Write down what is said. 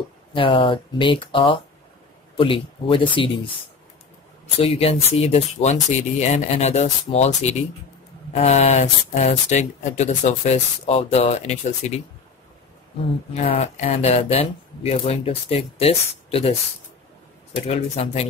Make a pulley with the CDs. So you can see this one CD and another small CD stick to the surface of the initial CD, and then we are going to stick this to this. So it will be something.